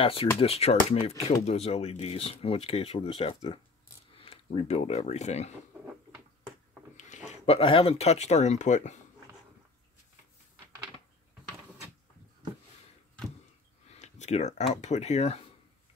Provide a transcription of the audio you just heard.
Capacitor discharge may have killed those LEDs, in which case we'll just have to rebuild everything. But I haven't touched our input. Let's get our output here.